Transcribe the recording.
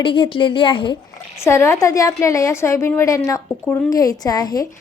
घेतलेली आहे. सर्वात आधी आपल्याला या सोयाबीन वड्यांना उकडून घ्यायचं आहे.